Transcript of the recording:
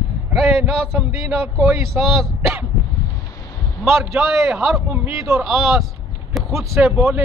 रहे ना समदी ना कोई सांस, मर जाए हर उम्मीद और आस, फिर खुद से बोले।